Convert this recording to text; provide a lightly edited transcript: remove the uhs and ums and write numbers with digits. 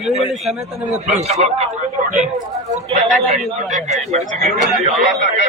ಈರುಳ್ಳಿ ಸಮೇತ ನಿಮಗೆ ಫ್ರೀ. ಎಲ್ಲ ತರಕಾರಿ.